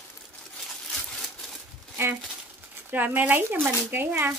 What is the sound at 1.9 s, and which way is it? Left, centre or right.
Crumpling, right.